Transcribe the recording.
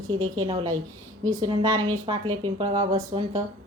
देखे नवलाई. मी सुनंदा रमेश पाखले, पिंपळगाव बसवंत.